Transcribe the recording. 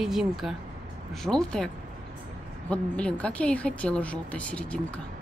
Серединка желтая. Вот, блин, как я и хотела, желтая серединка.